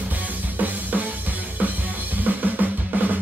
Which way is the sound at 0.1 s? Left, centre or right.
Right.